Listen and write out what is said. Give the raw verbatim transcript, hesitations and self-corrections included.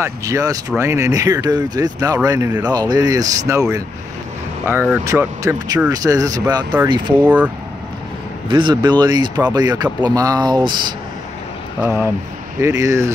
Not just raining here, dudes. It's not raining at all. It is snowing. Our truck temperature says it's about thirty-four. Visibility is probably a couple of miles. Um, it is.